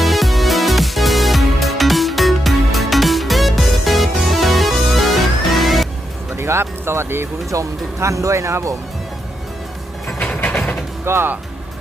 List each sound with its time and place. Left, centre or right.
0.0 s music: centre
6.3 s speech: right
10.2 s mechanisms: centre
11.0 s speech: right